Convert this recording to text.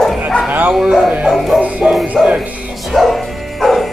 That's Howard, and let's see who's next.